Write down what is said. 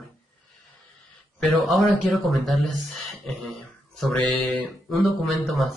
Pero ahora quiero comentarles sobre un documento más.